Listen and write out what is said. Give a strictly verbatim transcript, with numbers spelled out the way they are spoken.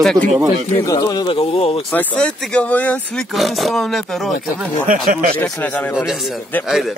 Pa saj ti ga bom jaz slikal, nisem vam lepe roke, ne. Štekne ga me. Ajde.